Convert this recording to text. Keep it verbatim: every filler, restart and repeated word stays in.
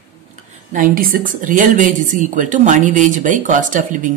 Ninety six real wage is equal to money wage by cost of living.